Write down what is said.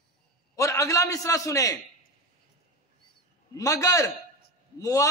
और अगला मिसरा सुने, मगर।